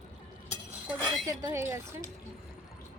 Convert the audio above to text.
কচুটা সেদ্ধ হয়ে গেছে।